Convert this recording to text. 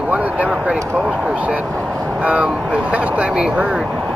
One of the Democratic pollsters said the last time he heard